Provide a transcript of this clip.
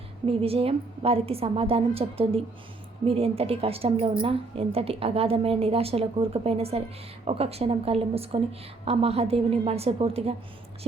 మీ విజయం వారికి సమాధానం చెప్తుంది. మీరు ఎంతటి కష్టంలో ఉన్నా, ఎంతటి అగాధమైన నిరాశలో కూరుకుపోయినా సరే ఒక క్షణం కళ్ళు మూసుకొని ఆ మహాదేవుని మనస్ఫూర్తిగా.